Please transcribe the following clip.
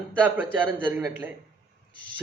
అంతా ప్రచారం జరిగినట్లే.